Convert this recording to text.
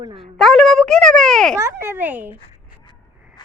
তাহলে বাবু কি নেবে? সব নেবে।